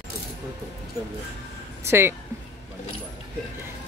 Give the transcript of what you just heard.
Sí.